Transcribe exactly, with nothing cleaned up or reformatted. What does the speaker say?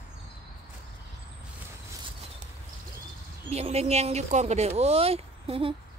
เบียงได้แงงอยู่กองก็ได้โอ้ย.